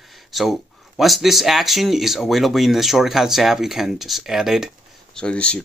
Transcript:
So once this action is available in the Shortcuts app, you can just add it. So this is.